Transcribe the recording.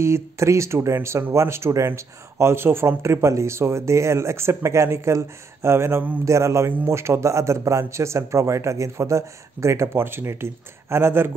Three students and one student also from Triple E. So they accept mechanical, they are allowing most of the other branches and provide again for the great opportunity. Another